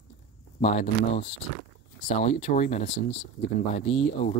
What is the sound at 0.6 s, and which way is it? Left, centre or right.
Speech, left.